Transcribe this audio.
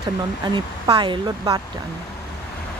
ถนนอันนี้ป้ายรถบัสจ้ะอันนี้